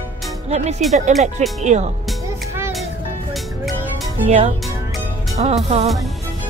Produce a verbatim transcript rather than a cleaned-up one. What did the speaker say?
Let me see that electric eel. This has it look like green. Yeah. Uh-huh.